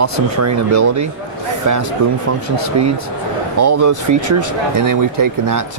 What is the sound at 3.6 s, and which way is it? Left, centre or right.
Speech, right.